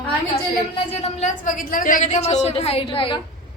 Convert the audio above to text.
आम्ही जन्मल्या जन्मल्याच बघितलं ना, ते बघा, ते एकदम असे व्हाईट छोटंसं पिल्लू व्हाईट. बघा.